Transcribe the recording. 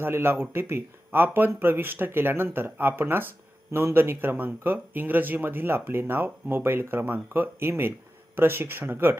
झालेला OTP आपण प्रविष्ट केल्यानंतर आपणास नोंदणी क्रमांक, इंग्रजीमधील आपले नाव, मोबाईल क्रमांक, ईमेल, प्रशिक्षण गट.